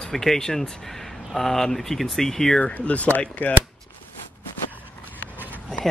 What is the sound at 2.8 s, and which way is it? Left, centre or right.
Speech, left.